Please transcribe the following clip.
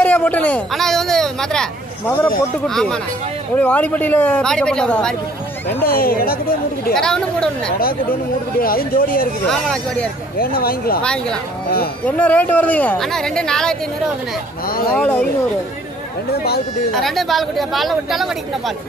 Area பொட்டுன்னு? அண்ணா இது வந்து மதுரை. மதுரை பொட்டுக்குட்டி. எப்படி வாடிப்பட்டியில? ரெண்டு கடா குட்டி மூட்டு குட்டி. கடா ஒன்று மூணு ஒன்று. கடா குட்டி ஒன்று மூட்டு குட்டி, அதுவும் ஜோடியா இருக்குது. ஆமாண்ணா ஜோடியா இருக்கு. வேணா வாங்கிக்கலாம். வாங்கிக்கலாம். என்ன ரேட் வருதுங்க? அண்ணா ரெண்டு 4500 வருதுண்ணே. 4500. ரெண்டுமே பால் குட்டி. ரெண்டு பால் குட்டி. பாலில் விட்டாலும் குடிக்கணும் பால்.